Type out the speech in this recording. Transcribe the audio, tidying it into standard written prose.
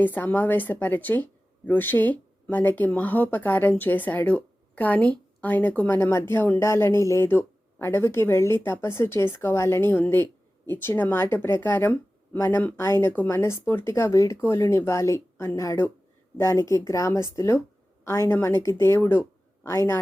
సమావేశపరిచి, ఋషి మనకి మహోపకారం చేశాడు. కానీ ఆయనకు మన మధ్య ఉండాలని లేదు. అడవికి వెళ్ళి తపస్సు చేసుకోవాలని ఉంది. ఇచ్చిన మాట ప్రకారం మనం ఆయనకు మనస్ఫూర్తిగా వీడ్కోలునివ్వాలి అన్నాడు. దానికి గ్రామస్తులు, ఆయన మనకి దేవుడు, ఆయన.